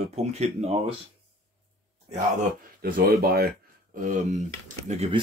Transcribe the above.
Punkt hinten aus. Ja, also der soll bei einer gewissen